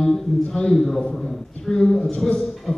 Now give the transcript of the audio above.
An Italian girl for him. Through a twist of